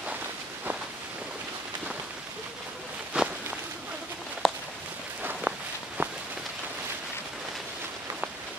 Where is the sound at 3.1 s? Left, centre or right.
Centre.